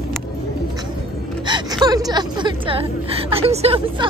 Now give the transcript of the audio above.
Kunta Puta. I'm so sorry.